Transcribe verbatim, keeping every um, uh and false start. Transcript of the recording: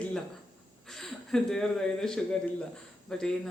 ಇಲ್ಲ, ದೇವ್ರ ದಯೆಯಿಂದ ಶುಗರ್ ಇಲ್ಲ. ಬಟ್ ಏನು.